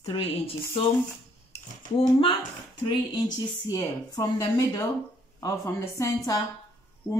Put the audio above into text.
3 inches. So we'll mark 3 inches here from the middle or from the center. We'll